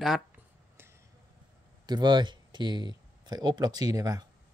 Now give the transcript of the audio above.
Tuyệt vời thì phải ốp lọc xì này vào.